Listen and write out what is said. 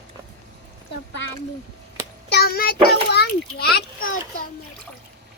તો પાણી તમે તો આમ ઘેર તો તમે તો.